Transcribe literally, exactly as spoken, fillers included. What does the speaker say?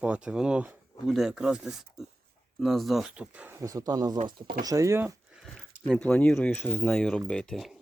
Воно буде якраз десь на заступ. Висота на заступ. Хоча я не планую щось з нею робити.